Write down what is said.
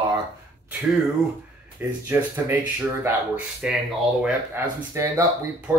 Two is just to make sure that we're standing all the way up. As we stand up, we push.